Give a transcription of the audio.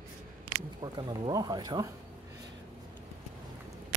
Working on rawhide, huh?